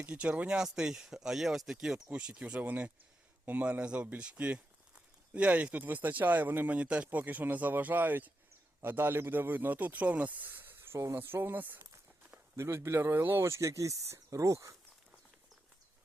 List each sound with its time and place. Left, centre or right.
0.0 s speech: centre
12.5 s speech: right